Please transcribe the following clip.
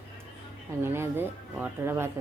അങ്ങനെ അത് ഓട്ടട പാത്രം.